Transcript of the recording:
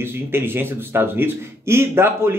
De Inteligência dos Estados Unidos e da Polícia.